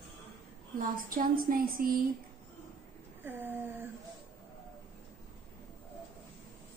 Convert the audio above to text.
Last chance, Naisi.